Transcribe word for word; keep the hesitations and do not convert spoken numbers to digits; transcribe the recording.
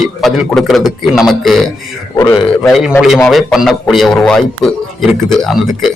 பதில் கொடுக்கறதுக்கு நமக்கு ஒரு ரயில் மூலியமாகவே பண்ணக்கூடிய ஒரு வாய்ப்பு இருக்குது. அதுக்கு.